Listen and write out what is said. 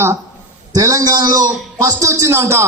తెలంగాణలో ఫస్ట్ వచ్చిందంట.